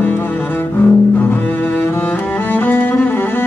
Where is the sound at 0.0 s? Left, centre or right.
Left.